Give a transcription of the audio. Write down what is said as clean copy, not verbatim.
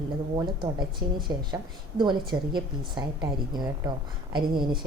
നല്ലതുപോലെ തുടച്ചതിന് ശേഷം ഇതുപോലെ ചെറിയ പീസായിട്ട് അരിഞ്ഞു കേട്ടോ. അരിഞ്ഞതിന്.